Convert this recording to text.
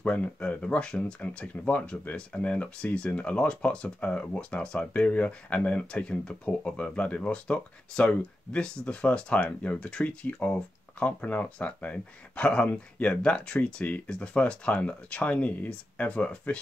When the Russians end up taking advantage of this, and they end up seizing a large parts of what's now Siberia, and then taking the port of Vladivostok. So this is the first time, you know, the Treaty of, I can't pronounce that name, but yeah, that treaty is the first time that the Chinese ever